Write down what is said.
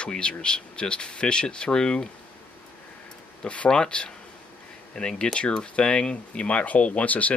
Tweezers. Just fish it through the front and then get your thing. You might hold, once it's